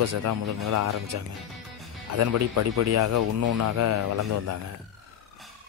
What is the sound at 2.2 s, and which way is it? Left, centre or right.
Speech, right.